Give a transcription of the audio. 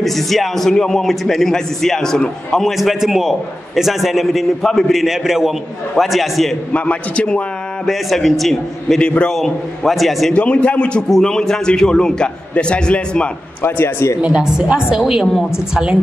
Sisi a nso ne ɔmo a ɔmo te m'anim ha sisi a nso no, ɔmo expect more. Ɛsiane sɛ ɛnɛ mede nnipa bebree na ɛbrɛ wɔm, wate aseɛ? Ma makyekyɛ mu ara bɛyɛ 17 mede brɛ wɔm, wate aseɛ? Nti ɔmo ntaa mu twukuu na ɔmo ntena ase hwɛ Olonka the sizeless man, wate aseɛ? Medase. Asɛ woyɛ multi talented.